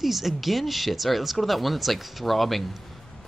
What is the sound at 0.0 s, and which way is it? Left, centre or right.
Speech, centre.